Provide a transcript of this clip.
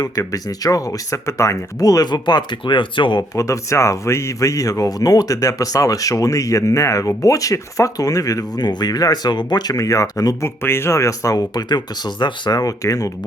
Без нічого, ось це питання. Були випадки, коли я в цього продавця виігрував ноути, де писали, що вони є не робочі. По факту вони, ну, виявляються робочими. Я ноутбук приїжджав, я ставив оперативку SSD, все окей, ноутбук.